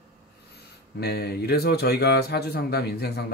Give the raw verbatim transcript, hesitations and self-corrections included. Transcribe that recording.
네, 이래서 저희가 사주상담, 인생상담.